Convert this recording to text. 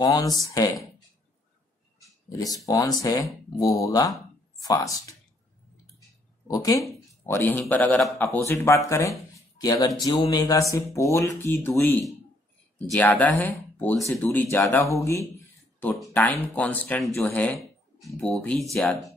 Response है वो होगा फास्ट। ओके, और यहीं पर अगर आप अपोजिट बात करें कि अगर जे ओमेगा से पोल की दूरी ज्यादा है, पोल से दूरी ज्यादा होगी तो टाइम कांस्टेंट जो है वो भी ज्यादा।